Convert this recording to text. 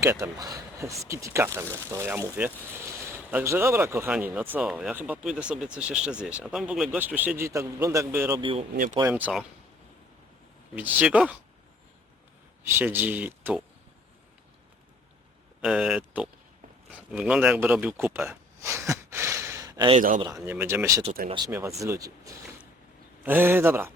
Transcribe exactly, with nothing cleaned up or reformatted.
Catem. Z Kitty Catem, jak to ja mówię. Także dobra, kochani, no co, ja chyba pójdę sobie coś jeszcze zjeść. A tam w ogóle gościu siedzi i tak wygląda, jakby robił nie powiem co. Widzicie go? Siedzi tu. E, tu. Wygląda, jakby robił kupę. Ej, dobra, nie będziemy się tutaj naśmiewać z ludzi. Ej, dobra.